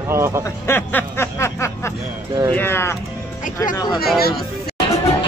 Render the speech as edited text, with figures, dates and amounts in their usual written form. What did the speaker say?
Oh. Yeah. I can't believe I got.